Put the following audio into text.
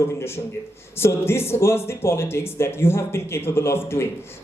Rabindrasangeet. So this was the politics that you have been capable of doing.